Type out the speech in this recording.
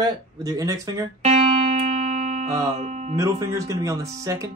With your index finger. Middle finger is going to be on the second